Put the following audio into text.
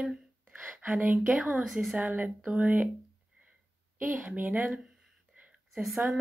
Hänen kehon sisälle tuli ihminen. Se sanoi.